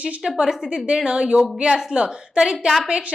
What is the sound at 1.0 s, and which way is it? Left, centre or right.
A woman's voice, right.